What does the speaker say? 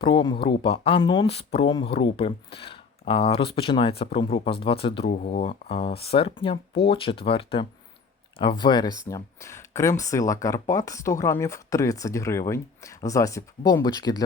Промгрупа. Анонс промгрупи. Розпочинається промгрупа з 22 серпня по 4 вересня. Крем Сила Карпат 100 грамів 30 гривень. Засіб бомбочки для